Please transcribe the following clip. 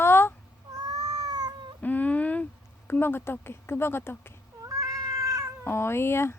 금방 갔다 올게. 금방 갔다 올게. 어이야.